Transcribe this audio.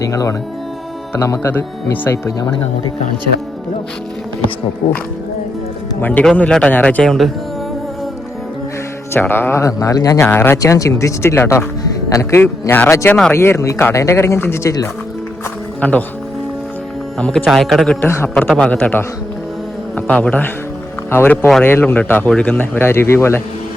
കാര്യങ്ങളുമാണ്. അപ്പം നമുക്കത് മിസ്സായിപ്പോയി. ഞാൻ വേണമെങ്കിൽ അങ്ങോട്ടേക്ക് കാണിച്ചു തരാം. നോക്കൂ, വണ്ടികളൊന്നും ഇല്ല കേട്ടോ ഞായറാഴ്ച ആയതുകൊണ്ട്. ചേടാ, എന്നാലും ഞാൻ ഞായറാഴ്ച ഞാൻ ചിന്തിച്ചിട്ടില്ല കേട്ടോ. എനിക്ക് ഞായറാഴ്ചയാന്ന് അറിയായിരുന്നു, ഈ കടേന്റെ കാര്യം ഞാൻ ചിന്തിച്ചിട്ടില്ല. കണ്ടോ, നമുക്ക് ചായക്കട കിട്ടുക അപ്പുറത്തെ ഭാഗത്തേട്ടോ. അപ്പം അവിടെ ആ ഒരു പുഴയെല്ലാം ഉണ്ട് കേട്ടോ ഒഴുകുന്ന ഒരു അരുവി പോലെ.